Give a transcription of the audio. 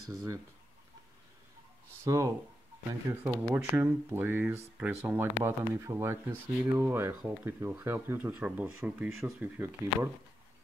This is it. So, thank you for watching. Please press on like button if you like this video. I hope it will help you to troubleshoot issues with your keyboard.